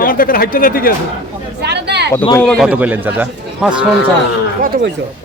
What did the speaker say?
আমার দেখেন হাইটটা যেতে গেছে। কত কইলেন চাচা? 550। কত কইছো?